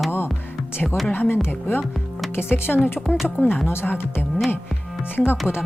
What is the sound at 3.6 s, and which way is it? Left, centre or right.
Speech, left.